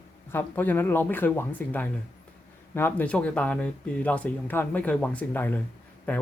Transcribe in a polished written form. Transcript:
ครับเพราะฉะนั้นเราไม่เคยหวังสิ่งใดเลย นะครับในโชคชะตาในปีราศีของท่านไม่เคยหวังสิ่งใดเลยแต่